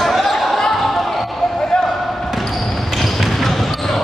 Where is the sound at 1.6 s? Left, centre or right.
Left.